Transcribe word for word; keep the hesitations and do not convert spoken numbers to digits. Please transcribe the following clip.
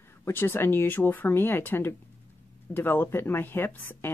which is unusual for me. I tend to develop it in my hips.